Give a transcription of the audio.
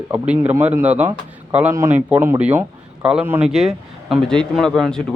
அப்படிங்கிற மாதிரி இருந்தால் தான் காளான் பண்ணை போட முடியும். காளான் பண்ணைக்கு நம்ம ஜெயித்துமலை பேலன்ஸ் ஷீட்.